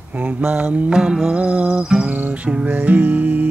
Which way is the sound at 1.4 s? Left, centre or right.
Right.